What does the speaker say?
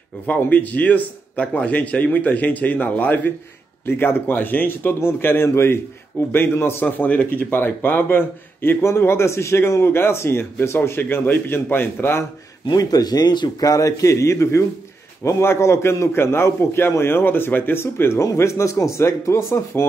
Valmir Dias tá com a gente aí, muita gente aí na live, ligado com a gente, todo mundo querendo aí o bem do nosso sanfoneiro aqui de Paraipaba. E quando o Valdeci chega no lugar é assim, o pessoal chegando aí pedindo para entrar, muita gente, o cara é querido, viu? Vamos lá colocando no canal, porque amanhã, Valdeci, vai ter surpresa. Vamos ver se nós conseguimos tua sanfona.